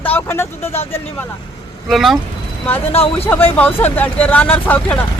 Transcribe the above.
दवाखान्यात सुद्धा जाऊ दिलं नाही मला. आपलं नाव? माझं नाव उषाबाई भाऊसाहेब दांडके, राहणार सावखेडा.